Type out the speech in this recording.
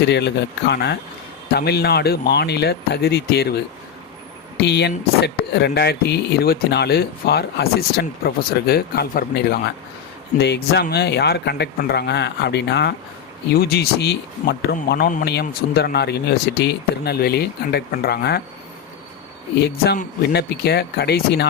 ஆசிரியர்களுக்கான தமிழ்நாடு மாநில தகுதி தேர்வு TN set 2024 for assistant ப்ரொஃபஸருக்கு call for பண்ணியிருக்காங்க. இந்த எக்ஸாமு யார் கண்டக்ட் பண்ணுறாங்க அப்படின்னா, யூஜிசி மற்றும் மனோன்மணியம் சுந்தரனார் யூனிவர்சிட்டி, திருநெல்வேலி கண்டக்ட் பண்ணுறாங்க. எக்ஸாம் விண்ணப்பிக்க கடைசி நாள்.